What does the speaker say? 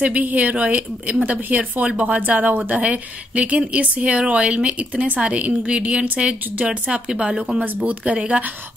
भी hair oil मतलब hair fall बहुत ज़्यादा होता है, लेकिन इस हेयर ऑयल में इतने सारे इंग्रेडिएंट्स हैं जो जड़ से आपके बालों को मजबूत करेगा।